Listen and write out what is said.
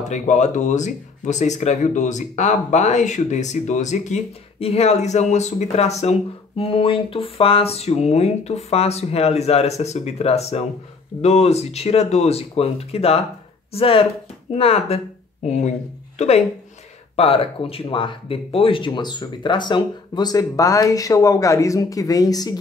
É igual a 12, você escreve o 12 abaixo desse 12 aqui e realiza uma subtração muito fácil realizar essa subtração. 12 tira 12, quanto que dá? Zero, nada. Muito bem. Para continuar depois de uma subtração, você baixa o algarismo que vem em seguida.